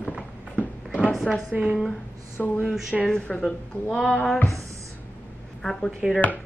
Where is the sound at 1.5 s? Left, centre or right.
Centre.